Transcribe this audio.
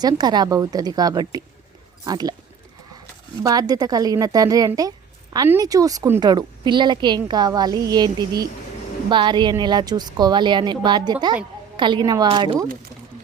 ఖరాబ్ అవుతుంది కాబట్టి అట్లా. బాధ్యత కలిగిన తండ్రి అంటే అన్నీ చూసుకుంటాడు. పిల్లలకి ఏం కావాలి, ఏంటిది, భార్యను ఎలా చూసుకోవాలి అనే బాధ్యత కలిగిన వాడు.